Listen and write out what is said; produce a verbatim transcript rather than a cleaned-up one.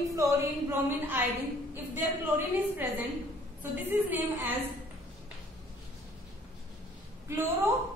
Fluorine, bromine, iodine, if their chlorine is present, so this is named as chloro.